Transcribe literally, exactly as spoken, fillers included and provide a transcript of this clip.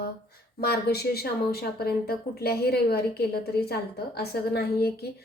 मार्गशीर्ष अमावस्यापर्यंत कुठल्याही रविवारी केलं तरी चालतं. असं नाही आहे की.